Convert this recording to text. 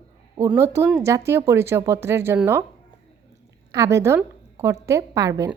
ও নতুন জাতীয় পরিচয়পত্রের জন্য আবেদন করতে পারবেন।